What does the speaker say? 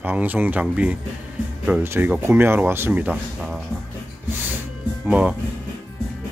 방송 장비를 저희가 구매하러 왔습니다. 뭐.